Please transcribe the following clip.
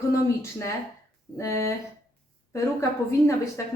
Ekonomiczne. Peruka powinna być tak